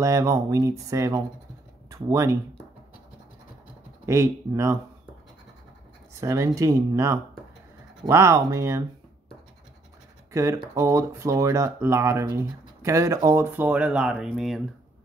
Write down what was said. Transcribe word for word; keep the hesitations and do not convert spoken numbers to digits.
eleven. We need seven. twenty. eight, no. seventeen, no. Wow, man. Good old Florida lottery. Good old Florida lottery, man.